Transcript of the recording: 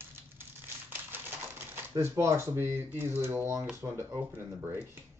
This box will be easily the longest one to open in the break.